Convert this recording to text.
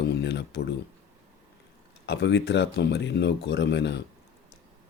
ఉండినప్పుడు అపవిత్రాత్మ మరెన్నో ఘోరమైన.